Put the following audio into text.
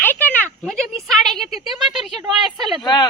ऐका ना, म्हणजे मी साड्या घेते ते म्हातारीच्या डोळ्यात सलत. हा.